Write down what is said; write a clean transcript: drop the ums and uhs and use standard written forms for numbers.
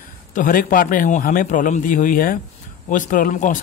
तो हर एक पार्ट में हमें प्रॉब्लम दी हुई है, उस प्रॉब्लम को।